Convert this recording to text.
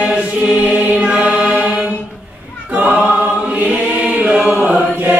Sim neej, koob ib lub